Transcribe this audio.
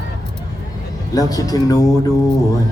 แล้วคิดถึงหนูด้วย